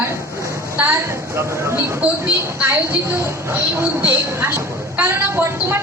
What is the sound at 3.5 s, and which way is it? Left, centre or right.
A woman's voice, right.